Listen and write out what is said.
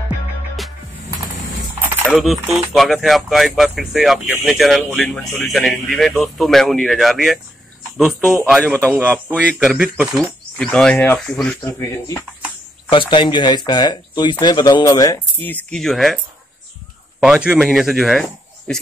Hello दोस्तों, स्वागत है आपका एक बार फिर से आपके अपने channel all in one solution in Hindi में। दोस्तों मैं हूं नीरज आर्य। दोस्तों आज मैं बताऊंगा आपको एक गर्भित पशु, ये गाय है आपकी होलिस्टन फ्रीजन की, फर्स्ट टाइम जो है इसका है। तो इसमें बताऊंगा मैं कि इसकी जो है पांचवें महीने से जो है।